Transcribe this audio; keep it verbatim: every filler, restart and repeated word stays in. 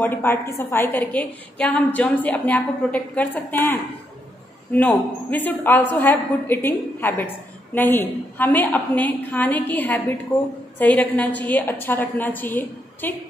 Body part की सफाई करके क्या हम जर्म से अपने आप को प्रोटेक्ट कर सकते हैं? No, we should also have good eating habits. नहीं, हमें अपने खाने की हैबिट को सही रखना चाहिए, अच्छा रखना चाहिए, ठीक।